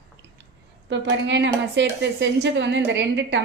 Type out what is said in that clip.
இப்போ பாருங்கள், நம்ம சேர்த்து செஞ்சது வந்து இந்த 2.